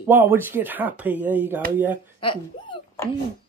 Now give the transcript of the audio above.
Well, we just get happy. There you go, yeah.